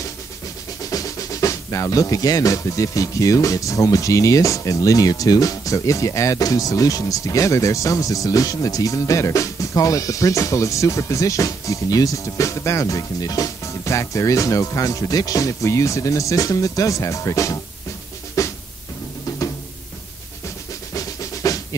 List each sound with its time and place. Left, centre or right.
0.8 s speech: left
18.4 s music: left
20.9 s drum: left